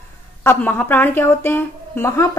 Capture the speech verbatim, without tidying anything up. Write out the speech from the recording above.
अब महाप्राण क्या होते हैं? महाप्राण।